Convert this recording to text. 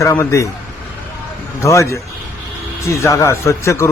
परिसरामध्ये ध्वजची जागा स्वच्छ करून.